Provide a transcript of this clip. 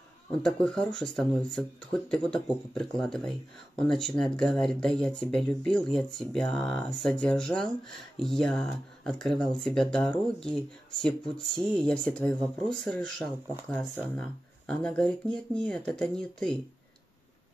Он такой хороший становится, хоть ты его до попы прикладывай. Он начинает говорить: да я тебя любил, я тебя содержал, я открывал тебе дороги, все пути, я все твои вопросы решал, показано. Она говорит: нет, нет, это не ты.